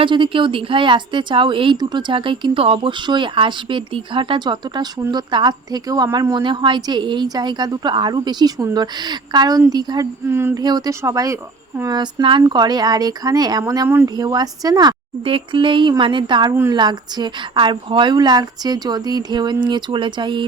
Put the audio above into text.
যদি কেউ দীঘায় আসতে চাও, এই দুটো জায়গায় কিন্তু অবশ্যই আসবে। দীঘাটা যতটা সুন্দর তার থেকেও আমার মনে হয় যে এই জায়গা দুটো আরও বেশি সুন্দর, কারণ দীঘার ঢেউতে সবাই স্নান করে, আর এখানে এমন এমন ঢেউ আসছে না, দেখলেই মানে দারুণ লাগছে। আর ভয়ও লাগছে যদি ঢেউয়ে নিয়ে চলে যায়।